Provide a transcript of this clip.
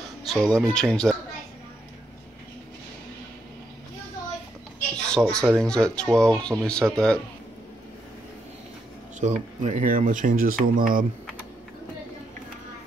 So let me change that. Salt settings at 12, so let me set that. So right here I'm going to change this little knob.